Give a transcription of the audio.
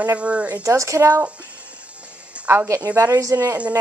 Whenever it does cut out, I'll get new batteries in it in the